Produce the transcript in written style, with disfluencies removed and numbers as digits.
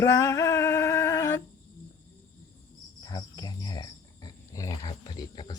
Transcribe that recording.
รัก ครับแค่นี้แหละ นี่นะครับผลิตแล้วก็